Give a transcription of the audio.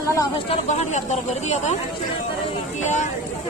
Festar uggwá háñti dor gorí diyo de. Kiya?